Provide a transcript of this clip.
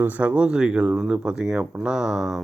சகோதரிகள் வந்து பார்த்திங்க அப்படின்னா.